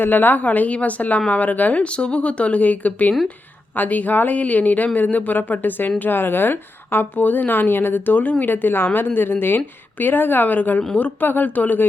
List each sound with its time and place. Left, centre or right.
0.0 s a woman's voice: left